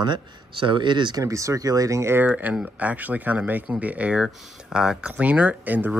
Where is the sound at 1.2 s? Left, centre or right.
Right.